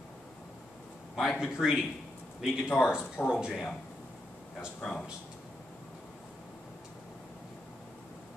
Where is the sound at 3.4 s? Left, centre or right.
Centre.